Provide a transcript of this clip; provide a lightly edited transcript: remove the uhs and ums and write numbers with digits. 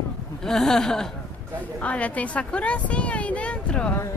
Olha, tem sakura sim aí dentro.